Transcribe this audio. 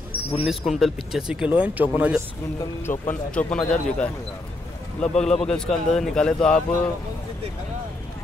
19 quintal 85 kilo है, 54,000 54,000 बिका है। लगभग लगभग इसका अंदाज़ा निकाले तो आप।